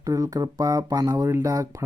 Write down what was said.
करपा, पानावरील डाग.